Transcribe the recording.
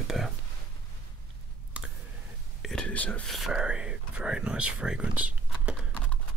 There. It is a very, very nice fragrance.